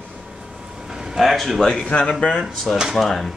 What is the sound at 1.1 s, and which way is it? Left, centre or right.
Speech, centre.